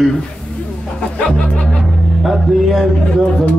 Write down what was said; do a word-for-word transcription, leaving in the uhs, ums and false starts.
At the end of a